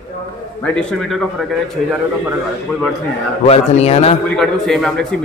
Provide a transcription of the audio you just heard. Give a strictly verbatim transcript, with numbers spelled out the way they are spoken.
भाई digital meter का फर्क है, छह हज़ार का फर्क आ रहा है, तो कोई वर्थ नहीं है यार। वर्थ नहीं है ना। पूरी गाड़ी तो सेम है, हमने।